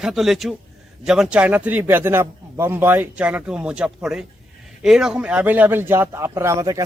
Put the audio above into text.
বিখ্যাত লিচু, যেমন চায়না 3, বেদেনা, বোম্বাই, চায়না 2, মুজাফফরে, এইরকম অ্যাভেলেবেল জাত আপনারা আমাদের কাছে।